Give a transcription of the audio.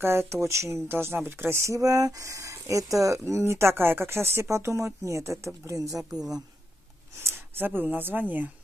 Какая-то очень должна быть красивая. Это не такая, как сейчас все подумают. Нет, это, блин, забыла. Забыла название.